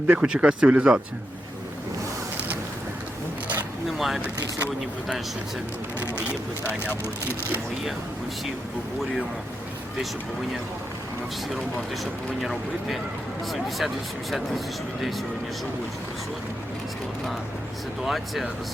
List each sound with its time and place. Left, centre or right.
0.1 s speech: centre
3.8 s a sound: centre
6.1 s speech: left
12.4 s speech: centre
18.0 s speech: centre